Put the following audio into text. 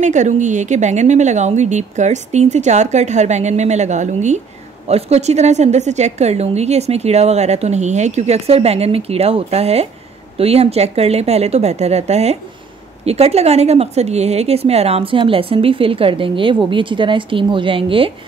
मैं करूँगी ये कि बैंगन में मैं लगाऊंगी डीप कट्स, 3 से 4 कट हर बैंगन में मैं लगा लूँगी और उसको अच्छी तरह से अंदर से चेक कर लूँगी कि इसमें कीड़ा वगैरह तो नहीं है, क्योंकि अक्सर बैंगन में कीड़ा होता है, तो ये हम चेक कर लें पहले तो बेहतर रहता है। ये कट लगाने का मकसद ये है कि इसमें आराम से हम लहसुन भी फिल कर देंगे, वो भी अच्छी तरह स्टीम हो जाएंगे।